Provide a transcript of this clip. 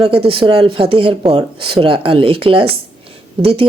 রাকাতে সূরা আল ফাতিহার পর সূরা আল ইখলাস, দ্বিতীয়।